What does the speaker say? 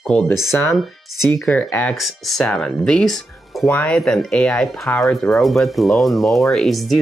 called the Sunseeker X7. This quiet and AI-powered robot lawnmower is